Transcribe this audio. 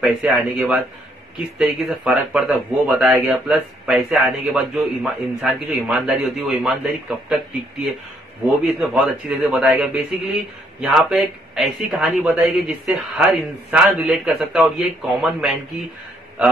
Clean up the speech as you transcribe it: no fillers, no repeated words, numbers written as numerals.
पैसे आने के बाद किस तरीके से फर्क पड़ता है वो बताया गया। प्लस पैसे आने के बाद जो इंसान की जो ईमानदारी होती है वो ईमानदारी कब तक टिकती है वो भी इसमें बहुत अच्छी तरह से बताया गया। बेसिकली यहाँ पे एक ऐसी कहानी बताई गई जिससे हर इंसान रिलेट कर सकता है और ये कॉमन मैन की।